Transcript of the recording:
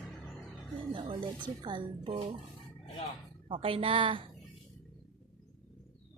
Yan na ulit si Kalbo. Ano? Okay na.